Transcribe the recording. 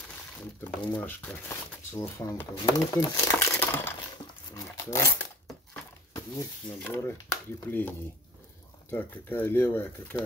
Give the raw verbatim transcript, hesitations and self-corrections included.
Это бумажка, целлофанка внутрь. Вот так. И наборы креплений. Так, какая левая, какая